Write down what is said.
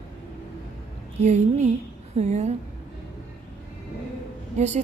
Ya ini ya. Ya sih.